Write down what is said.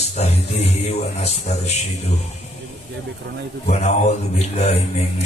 Nastahdihi wa nastarshiduh wa na'udzu billahi min.